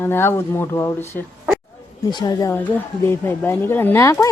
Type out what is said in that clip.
અને આવું જ મોઢું આવડે છે. નિશાળ જવા જો બે ભાઈ બહાર નીકળ્યા. ના કોઈ.